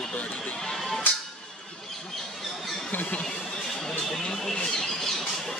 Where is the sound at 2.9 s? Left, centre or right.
Left.